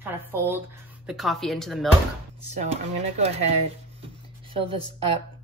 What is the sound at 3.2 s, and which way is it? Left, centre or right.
Speech, right.